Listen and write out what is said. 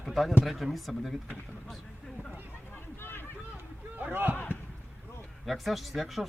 Питання третього місця буде відкрите, друзі. Якщо ж